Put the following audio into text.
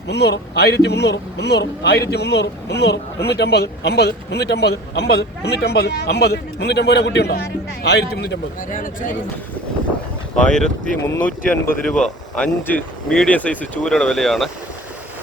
300, 1300, 300, 1300, 300, 350, 50, 350, 50, 350, 50, 350 രൂപ കുട്ടിയുണ്ടോ? 1350. 1350 രൂപ 5 medium size ചൂരയുടെ വിലയാണ്.